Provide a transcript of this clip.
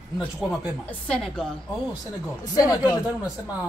Mnachukua mapema. Senegal. Oh, Senegal. Senegal. Unajua nadhani unasema.